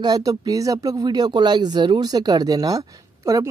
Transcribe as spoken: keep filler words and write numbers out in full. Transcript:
है तो प्लीज़ आप लोग वीडियो को लाइक ज़रूर से कर देना और अपने।